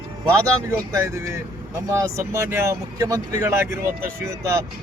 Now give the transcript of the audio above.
ಬಾದಾಮಿಗೆ ಹೋಗ್ತಾ ಇದ್ದೀವಿ. ನಮ್ಮ ಸನ್ಮಾನ್ಯ ಮುಖ್ಯಮಂತ್ರಿಗಳಾಗಿರುವಂಥ ಶ್ರೀಯುತ.